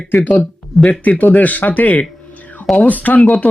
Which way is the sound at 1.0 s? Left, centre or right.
Left.